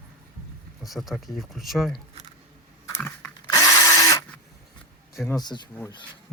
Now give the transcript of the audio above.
Оце так її включаю. 12 вольт.